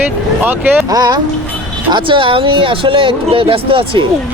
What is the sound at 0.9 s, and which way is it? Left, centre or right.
Speech, right.